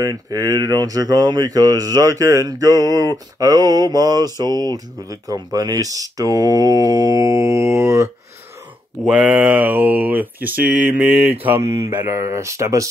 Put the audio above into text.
St. Peter, don't you call me, 'cause I can't go. I owe my soul to the company store. Well, if you see me coming, better step aside.